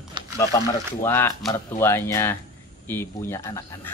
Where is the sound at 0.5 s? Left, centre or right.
Centre.